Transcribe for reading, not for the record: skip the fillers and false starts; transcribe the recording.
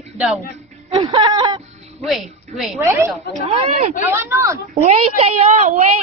Daw. Way, way. Way? Ano? Way sa'yo, way.